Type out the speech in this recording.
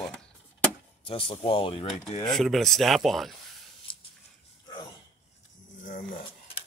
Tesla quality right there. Should have been a Snap-on. And that.